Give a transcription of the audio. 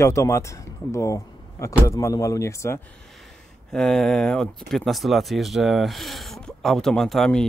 Automat, bo akurat w manualu nie chcę. Od 15 lat jeżdżę automatami.